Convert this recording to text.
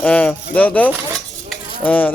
হ্যাঁ, দাও দাও। হ্যাঁ।